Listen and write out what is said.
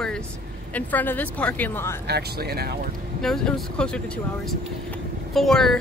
In front of this parking lot. Actually, an hour. No, it was closer to 2 hours. For